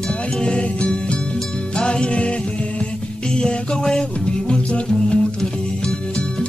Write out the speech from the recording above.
Ayehe, ayehe, yego we, urwibutso rw'Umutoni.